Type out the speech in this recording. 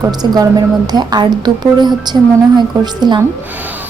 করছি গরমের মধ্যে। আর দুপুরে হচ্ছে মনে হয় করছিলাম।